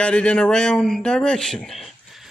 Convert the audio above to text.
Got it in a round direction.